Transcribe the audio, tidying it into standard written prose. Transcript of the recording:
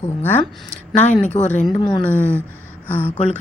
நான் இன்றைக்கி ஒரு 2-3 கொழுக்கட்டை.